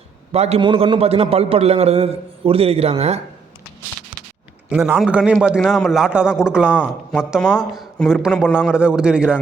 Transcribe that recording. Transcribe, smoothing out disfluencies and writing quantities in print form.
பாக்கி 3 கன்றும் பார்த்தீங்கன்னா பல் படலைங்கிறது உறுதியளிக்கிறாங்க. இந்த 4 கன்றையும் பார்த்தீங்கன்னா நம்ம லாட்டாக தான் கொடுக்கலாம், மொத்தமாக நம்ம விற்பனை பண்ணலாங்கிறத உறுதியளிக்கிறாங்க.